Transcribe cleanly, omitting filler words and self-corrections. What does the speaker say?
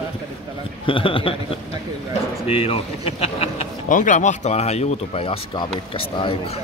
Niin on. On kyllä mahtava nähdä YouTube-jaskaa pitkästä aikaa.